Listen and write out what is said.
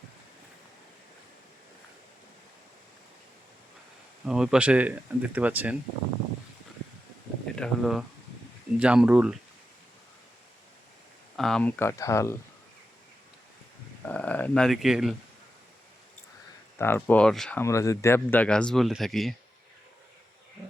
ওই পাশে দেখতে পাচ্ছেন এটা হলো জামরুল, আম, কাঁঠাল, নারিকেল, তারপর আমরা যে দেবদা গাছ বলে থাকি।